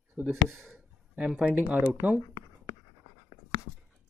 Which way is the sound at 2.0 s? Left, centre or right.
Right.